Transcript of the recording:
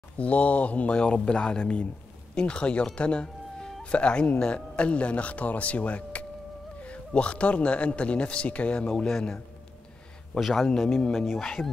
اللهم يا رب العالمين، إن خيرتنا فأعنا ألا نختار سواك، واخترنا أنت لنفسك يا مولانا، واجعلنا ممن يحب.